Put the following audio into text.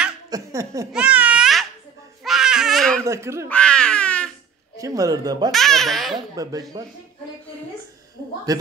Kim var orada kırım? Kim var orada? Bak bak bak bebek bak. Taleplerimiz bu.